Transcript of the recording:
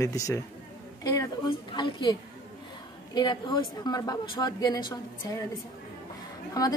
দিছে? এই রাতে কালকে এই রাতে হয়েছে, আমার বাবা সৎ জ্ঞানে সৎ ছেড়ে দিছে। আমাদের।